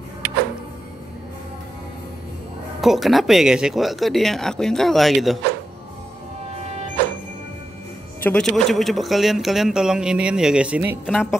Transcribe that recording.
Kok kenapa ya guys ya? Kok dia aku yang kalah gitu. Coba kalian tolong iniin ya guys. Ini kenapa?